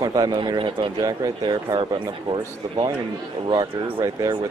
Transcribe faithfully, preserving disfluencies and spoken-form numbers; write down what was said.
point five millimeter headphone jack right there, power button of course, the volume rocker right there with